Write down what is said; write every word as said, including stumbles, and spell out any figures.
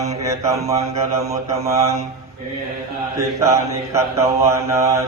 เอตัมมังคลมุตตมัง ติสานิคัตตวานา